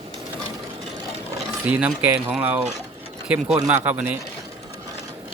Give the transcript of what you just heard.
สีน้ำแกงของเราเข้มข้นมากครับวันนี้